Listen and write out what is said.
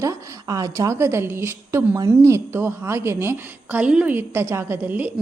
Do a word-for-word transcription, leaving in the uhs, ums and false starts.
ಆ ಜಾಗದಲ್ಲಿ ಎಷ್ಟು ಮಣ್ಣಿತ್ತು, ಹಾಗೆಯೇ ಕಲ್ಲು ಇಟ್ಟ ಜಾಗದಲ್ಲಿ.